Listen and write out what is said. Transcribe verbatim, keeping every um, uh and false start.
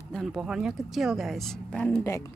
Dan pohonnya kecil guys, pendek.